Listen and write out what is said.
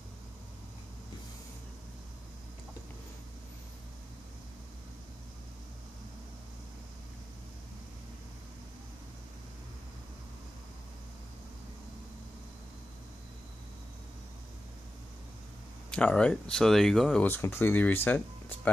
Alright, so there you go. It was completely reset. It's back.